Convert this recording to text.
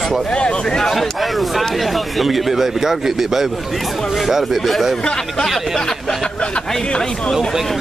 Let me get Big Baby. Gotta get Big Baby. Gotta be Big Baby.